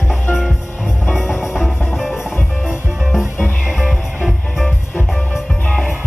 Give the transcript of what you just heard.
(no speech)